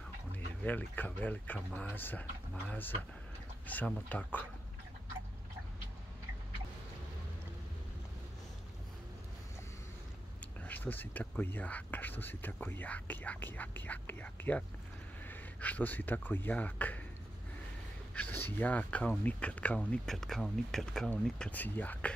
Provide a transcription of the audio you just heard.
On je velika, velika maza, maza, samo tako. A što si tako jak, a što si tako jak, jak, jak, jak, jak, jak? Što si tako jak? Što si jak kao nikad, kao nikad, kao nikad, kao nikad si jak.